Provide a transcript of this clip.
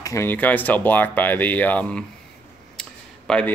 I mean, you can always tell block by the